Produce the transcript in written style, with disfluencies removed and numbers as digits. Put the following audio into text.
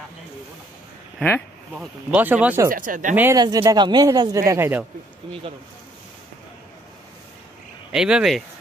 হ্যাঁ বসো বসো, মেহেরাজরে দেখাও, মেহেরাজরে দেখাই দাও। তুমি করো এইভাবে।